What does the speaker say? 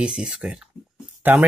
AC square. তা আমরা।